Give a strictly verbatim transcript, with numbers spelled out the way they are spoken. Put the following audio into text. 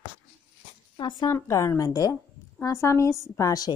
Assam government Assamese ഭാഷയെ.